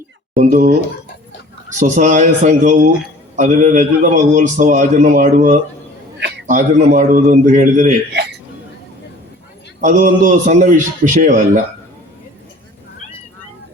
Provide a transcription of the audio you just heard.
ಒಂದು ಸ್ವಸಹಾಯ ಸಂಘವು ಅದರ ರಜತ ಮಹೋತ್ಸವ ಆಚರಣೆ ಮಾಡುವುದು ಎಂದು ಹೇಳಿದರೆ ಅದು ಒಂದು ಸಣ್ಣ ವಿಷಯವಲ್ಲ.